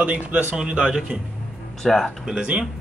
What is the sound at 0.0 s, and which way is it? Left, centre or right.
Speech, right.